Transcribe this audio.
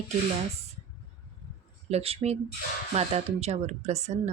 केल्यास लक्ष्मी माता तुमच्यावर प्रसन्न.